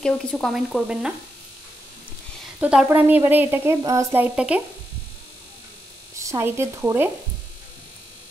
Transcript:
কেউ কিছু কমেন্ট করবেন না। তো তারপর আমি এবারে এটাকে স্লাইডটাকে সাইডে ধরে।